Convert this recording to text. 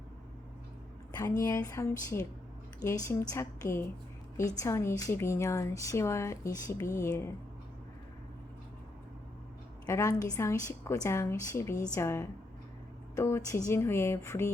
다니엘 30 예심 찾기 2022년 10월 22일. 열왕기상 19장 12절. 또 지진 후에 불이.